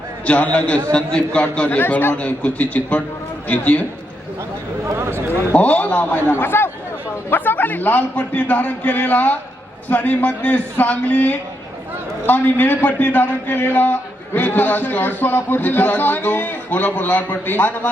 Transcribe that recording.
जालना के संदीप काटकर, ये पहलवान ने कुश्ती चितपट जीती है. हो. आला मैदानात. लाल पट्टी धारण केलेला सनी मधने सांगली आणि निळी पट्टी धारण केलेला वेताळ पृथ्वीराज शेळके सोलापूर पृथ्वीराज जिल्ह्याचा आणि कोल्हापूर लाल पट्टी.